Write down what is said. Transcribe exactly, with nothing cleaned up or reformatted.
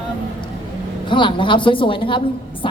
ข้างหลังนะครับ สวยๆนะครับ